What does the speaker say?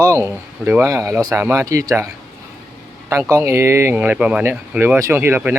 อง หรือว่าเราสามารถที่จะ ตั้งกล้องเองอะไรประมาณเนี้ยหรือว่าช่วงที่เราไป